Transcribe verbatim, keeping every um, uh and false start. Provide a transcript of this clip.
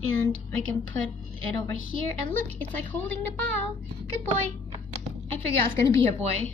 And I can put it over here, and look, it's like holding the ball. Good boy. I figured out it's gonna be a boy.